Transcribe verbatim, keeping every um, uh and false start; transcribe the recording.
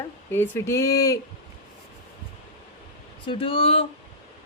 ए स्वीटी, सुटू.